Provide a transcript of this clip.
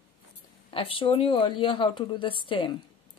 I've shown you earlier how to do the stem.